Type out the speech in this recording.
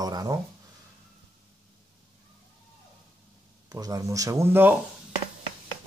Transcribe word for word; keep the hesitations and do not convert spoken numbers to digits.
Ahora, ¿no? Pues darme un segundo.